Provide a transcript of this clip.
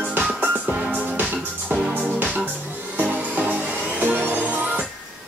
(no speech)